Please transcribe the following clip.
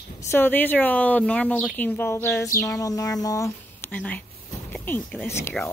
So these are all normal looking vulvas, normal, normal. And I think this girl